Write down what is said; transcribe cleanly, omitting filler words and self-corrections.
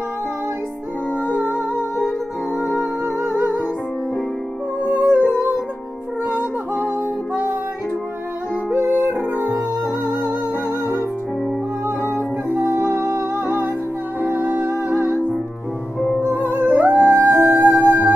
My sadness, alone from hope I dwell, bereft of gladness. Alone.